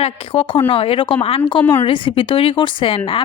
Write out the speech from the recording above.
কখনো এরকম uncommon recipe তৈরি করছেন?